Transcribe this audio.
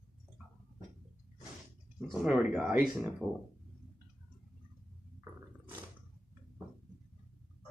Somebody already got ice in it, fool.